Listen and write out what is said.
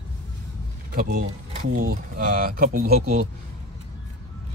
Couple local.